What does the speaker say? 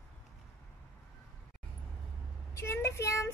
Turn the fans.